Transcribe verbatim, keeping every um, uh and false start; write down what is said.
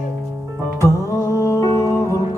Pel.